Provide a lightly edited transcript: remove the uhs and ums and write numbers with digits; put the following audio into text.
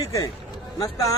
करें। नाश्ता।